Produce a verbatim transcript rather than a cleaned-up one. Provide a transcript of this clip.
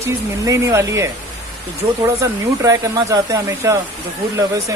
चीज़ मिलने ही नहीं वाली है। तो जो थोड़ा सा न्यू ट्राई करना चाहते हैं हमेशा, जो फूड लवर्स हैं।